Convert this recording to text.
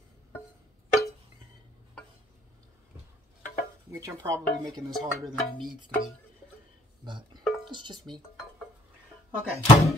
Which I'm probably making this harder than it needs to be, but it's just me. Okay.